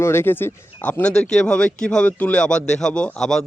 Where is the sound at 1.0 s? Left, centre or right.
Centre.